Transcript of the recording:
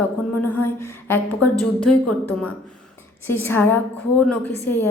তখন মনে হয় এক প্রকার যুদ্ধই করতো মা। সেই সারাক্ষণ ওকে সেই।